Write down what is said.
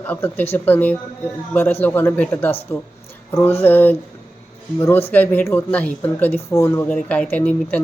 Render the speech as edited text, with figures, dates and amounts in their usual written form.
अप्रत्यक्षपणे बऱ्याच लोकांना भेटत असतो. रोज रोज काही भेट होत नाही, पण कधी फोन वगैरे काय त्या निमित्ताने.